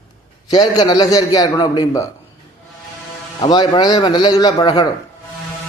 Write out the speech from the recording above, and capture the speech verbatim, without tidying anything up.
சேர்க்கை நல்ல சேர்க்கையாக இருக்கணும் அப்படிம்பா. அது மாதிரி பழக நம்ம நல்ல இதுல பழகணும்.